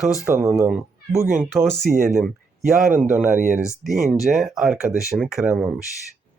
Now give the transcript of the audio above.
Tost alalım, bugün tost yiyelim, yarın döner yeriz deyince arkadaşını kıramamış.